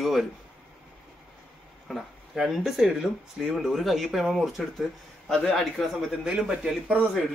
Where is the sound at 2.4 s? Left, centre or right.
Centre.